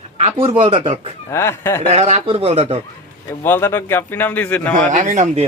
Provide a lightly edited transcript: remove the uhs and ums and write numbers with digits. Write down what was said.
আপুর বলদা টক। হ্যাঁ। এটা আর আপুর বলদা টক। এই বলদা টক কি আপনি নাম দিয়েছেন না? আমি নাম দিয়ে।